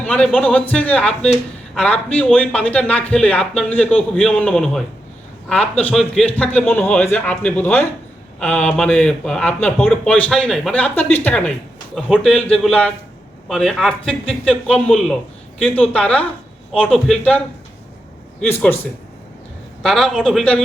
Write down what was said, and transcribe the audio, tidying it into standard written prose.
মানে মনে হচ্ছে যে আপনি ওই পানিটা না খেলে আপনার নিজেকেও খুব হীনমন্য মনে হয়। আপনার সঙ্গে গেস্ট থাকলে মনে হয় যে আপনি বোধহয় মানে আপনার পকেটে পয়সাই নাই, মানে আপনার 20 টাকা নাই। হোটেল যেগুলা মানে আর্থিক দিক থেকে কম মূল্য, কিন্তু তারা auto filter use করছে, তারা অটো ফিল্টার।